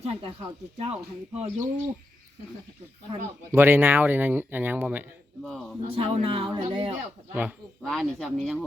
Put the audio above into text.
ฉันกับเขาจะเจ้าให้พ่ออยู่ บ่ได้หนาวได้นั่นอันหยังบ่แม่ บ่ มันเช้าหนาวแล้วแล้ว บ่ ว่านี่ซ้ำนี้ยัง